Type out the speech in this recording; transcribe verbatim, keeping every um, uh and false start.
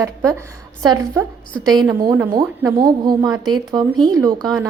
ಸರ್ಪ ಸರ್ವಸುತೆ ನಮೋ ನಮೋ. ನಮೋ ಭೂಮಾತೆ ತ್ವಂ ಹಿ ಲೋಕಾನಾಂ.